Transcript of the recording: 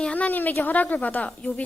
하나님에게 허락을 받아 욥이.